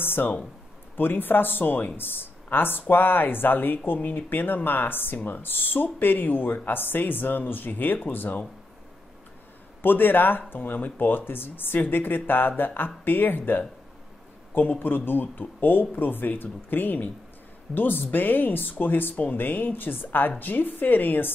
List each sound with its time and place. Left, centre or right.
0.0 s a sound: left
0.9 s speech: left
9.8 s speech: left